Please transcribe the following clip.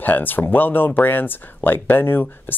Pens from well-known brands like Benu,